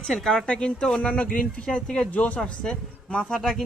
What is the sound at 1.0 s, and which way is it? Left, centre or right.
A man's voice, left.